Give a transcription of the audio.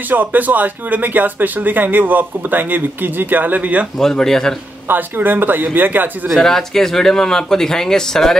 Shop पे। सो आज की वीडियो में क्या स्पेशल दिखाएंगे वो आपको बताएंगे विक्की जी। क्या हाल है भैया? बहुत बढ़िया सर। आज की वीडियो में बताइए भैया क्या चीज रहेगी? सर आज के इस वीडियो में हम आपको दिखाएंगे शरारे।